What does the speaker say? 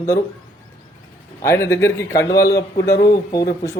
ఆయన దగ్గరికి కండువాలు కప్పుకున్నారు, పుష్ప.